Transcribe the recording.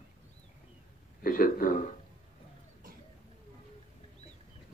याच्यातनं.